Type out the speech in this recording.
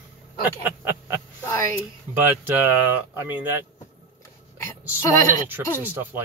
Okay. Sorry. But, I mean, that small little trips and stuff like